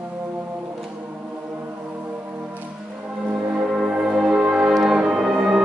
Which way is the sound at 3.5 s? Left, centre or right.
Centre.